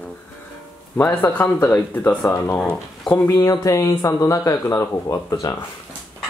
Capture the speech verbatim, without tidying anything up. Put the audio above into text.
前さ、カンタが言ってたさ、あのコンビニの店員さんと仲良くなる方法あったじゃん。